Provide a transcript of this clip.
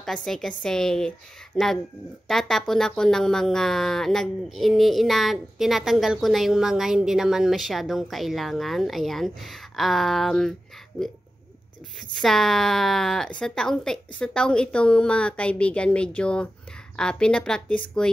Kasi nagtatapon ako ng mga tinatanggal ko na yung mga hindi naman masyadong kailangan. Ayan. Sa taong itong, mga kaibigan, medyo pinapractice ko.